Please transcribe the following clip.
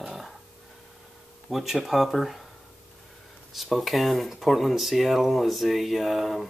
Woodchip hopper. Spokane, Portland, Seattle is a